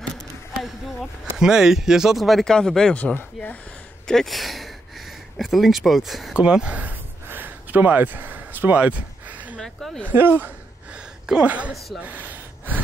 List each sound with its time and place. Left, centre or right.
0.0 s basketball bounce: centre
1.4 s speech: centre
4.1 s speech: centre
6.3 s a sound: centre
9.6 s a sound: centre
10.0 s speech: right
11.4 s a woman's voice: centre
12.0 s gasp: right